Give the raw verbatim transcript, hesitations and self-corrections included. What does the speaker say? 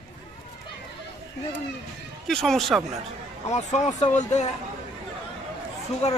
কি সমস্যা আপনার? আমার সমস্যা বলতে সুগার।